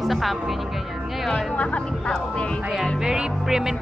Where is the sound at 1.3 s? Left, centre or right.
Left.